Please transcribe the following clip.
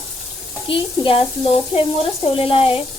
की gas low फ्लेमवरच ठेवलेला आहे.